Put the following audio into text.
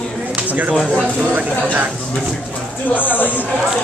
Scared of a board, so I can come back.